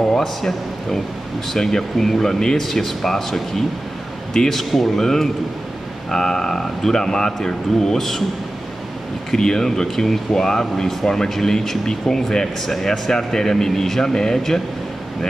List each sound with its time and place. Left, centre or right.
0.2 s speech: centre
1.6 s speech: centre
4.3 s speech: centre
4.6 s speech: centre
9.4 s speech: centre